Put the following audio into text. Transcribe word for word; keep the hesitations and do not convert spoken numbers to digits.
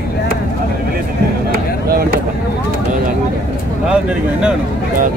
என்ன வேணும்?